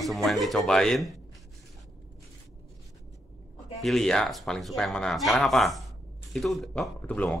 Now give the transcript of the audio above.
Semua yang dicobain. Oke. Pilih ya, paling suka yang mana. Sekarang apa? Itu, oh, itu belum.